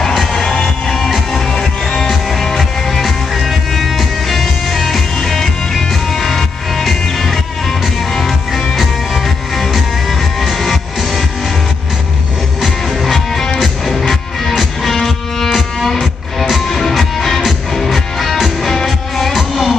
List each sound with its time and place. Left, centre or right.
0.3 s music: centre
12.6 s music: centre